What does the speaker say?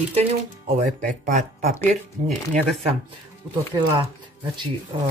Pitanju, ovo je pek papir, njega sam utopila, znači,